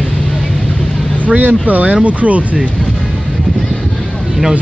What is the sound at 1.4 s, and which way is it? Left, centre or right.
Speech, right.